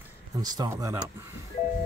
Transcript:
And start that up.